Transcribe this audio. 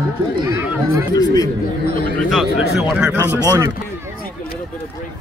They're just gonna want to pound the ball on you.